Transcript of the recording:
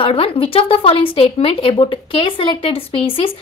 Third one, which of the following statement about K selected species